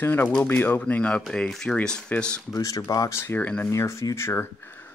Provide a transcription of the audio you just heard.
I will be opening up a Furious Fist booster box here in the near future.